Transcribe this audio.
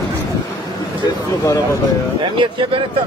Ses yok arabada ya. Emniyet kemeri tak.